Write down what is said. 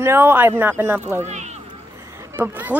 No, I've not been uploading. But please.